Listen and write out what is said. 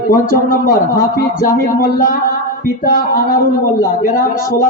পঞ্চম নম্বর হাফিজ জাহিদ মোল্লা, পিতা আনারুল মোল্লা, গ্রাম 16।